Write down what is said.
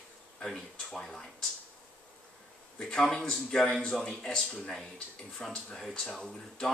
only at twilight. The comings and goings on the esplanade in front of the hotel would have